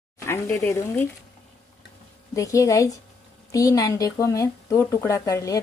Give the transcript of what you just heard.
अंडे दे दूंगी। देखिए गाइज, 3 अंडे को मैं 2 टुकड़ा कर लिया।